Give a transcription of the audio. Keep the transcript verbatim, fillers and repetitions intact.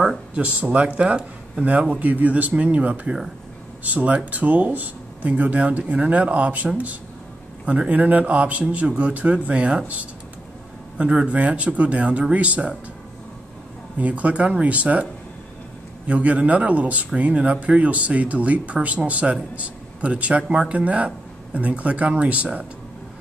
Just select that, and that will give you this menu up here. Select Tools, then go down to Internet Options. Under Internet Options, you'll go to Advanced. Under Advanced, you'll go down to Reset. When you click on Reset, you'll get another little screen, and up here you'll see Delete Personal Settings. Put a check mark in that, and then click on Reset.